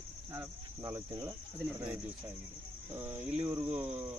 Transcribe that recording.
4 ತಿಂಗಳ 15 ದಿವಸ ಆಗಿದೆ. ಇಲ್ಲಿವರೆಗೂ.